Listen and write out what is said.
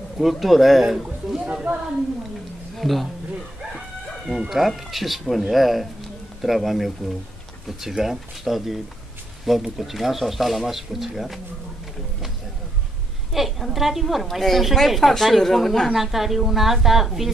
Cultura aia. Da. În cap, ce spune? Aia treaba mea cu țigan, stau de vorbă cu țigan sau stau la masă cu țigan. Ei, într-adevăr, mai sunt și de ăștia care pun una, care una alta.